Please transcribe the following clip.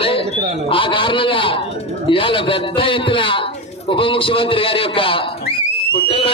ఆ కారణంగా ఇవాళ పెద్ద ఎత్తున ఉప ముఖ్యమంత్రి గారి యొక్క పుట్టినరోజు.